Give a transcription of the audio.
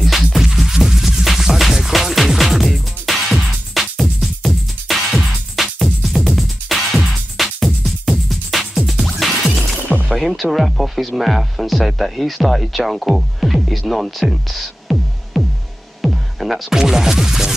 Okay, granted. But for him to rap off his mouth and say that he started jungle is nonsense. And that's all I have to say.